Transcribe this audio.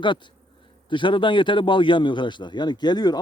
Fakat dışarıdan yeterli bal gelmiyor arkadaşlar. Yani geliyor.